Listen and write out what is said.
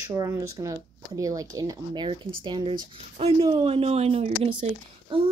Sure, I'm just gonna put it like in American standards. I know, I know, I know. You're gonna say, oh,